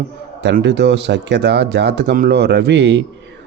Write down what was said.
తండ్రితో సఖ్యత. జాతకంలో రవి.